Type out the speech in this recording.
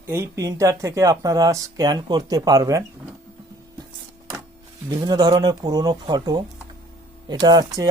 এই প্রিন্টার থেকে আপনারা স্ক্যান করতে পারবেন বিভিন্ন ধরনের পুরনো ফটো। এটা হচ্ছে।